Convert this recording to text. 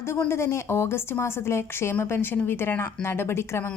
അതുകൊണ്ട് തന്നെ ഓഗസ്റ്റ് മാസത്തിലെ ക്ഷേമ പെൻഷൻ വിതരണ നടപടിക്രമങ്ങൾ.